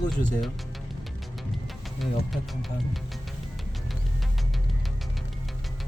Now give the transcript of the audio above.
찍어주세요. 네, 옆에 간판.